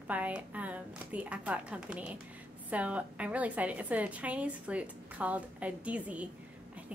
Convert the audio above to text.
By the Aklak Company. So I'm really excited. It's a Chinese flute called a dizi. I think.